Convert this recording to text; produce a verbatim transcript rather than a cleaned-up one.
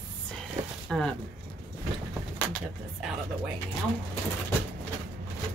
Um, get this out of the way now.